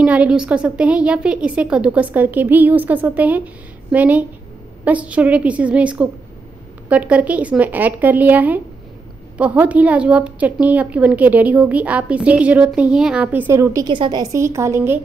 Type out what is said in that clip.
नारियल यूज़ कर सकते हैं या फिर इसे कद्दूकस करके भी यूज़ कर सकते हैं। मैंने बस छोटे छोटे पीसेस में इसको कट करके इसमें ऐड कर लिया है। बहुत ही लाजवाब चटनी आपकी बनके रेडी होगी। आप इसे की ज़रूरत नहीं है, आप इसे रोटी के साथ ऐसे ही खा लेंगे।